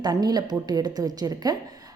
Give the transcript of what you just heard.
தண்ணியில் போட்டு எடுத்து வச்சுருக்கேன்.